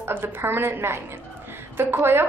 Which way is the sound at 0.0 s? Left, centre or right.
Right.